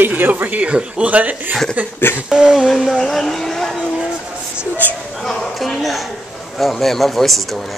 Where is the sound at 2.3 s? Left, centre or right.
Centre.